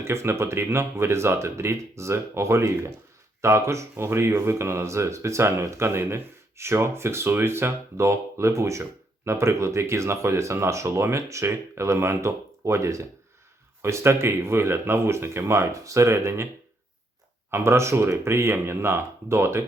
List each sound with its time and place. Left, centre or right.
0.0 s speech: right
17.5 s speech: right